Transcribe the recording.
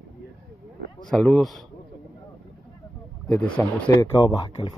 Saludos desde San José de Cabo, Baja California.